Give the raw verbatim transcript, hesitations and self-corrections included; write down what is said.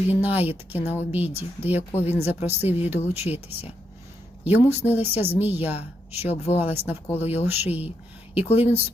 Наїдки на обіді, до якого він запросив її долучитися. Йому снилася змія, що обвивалась навколо його шиї, і коли він.